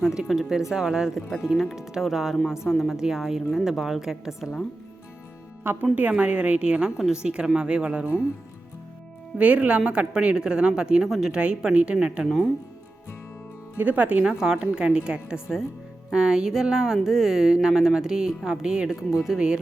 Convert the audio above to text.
மாதிரி கொஞ்சம் பெருசாக வளர்கிறதுக்கு பார்த்திங்கன்னா கிட்டத்தட்ட ஒரு 6 மாதம் அந்த மாதிரி ஆயிருங்க இந்த பால் கேக்டஸ் எல்லாம். அப்புண்டியா மாதிரி வெரைட்டியெல்லாம் கொஞ்சம் சீக்கிரமாகவே வளரும். வேர் இல்லாமல் கட் பண்ணி எடுக்கிறதெல்லாம் பார்த்திங்கன்னா கொஞ்சம் ட்ரை பண்ணிவிட்டு நட்டணும். இது பார்த்திங்கன்னா cotton candy cactus. இதெல்லாம் வந்து நம்ம இந்த மாதிரி அப்படியே எடுக்கும்போது வேர்